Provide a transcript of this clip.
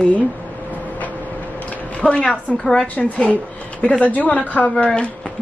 Pulling out some correction tape because I do want to cover